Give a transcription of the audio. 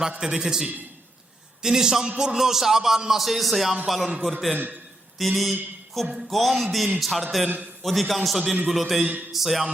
রাখতে দেখেছি। তিনি সম্পূর্ণ শাবান মাসেই সিয়াম পালন করতেন। তিনি খুব কম দিন ছাড়তেন, অধিকাংশ দিনগুলোতেই সিয়াম।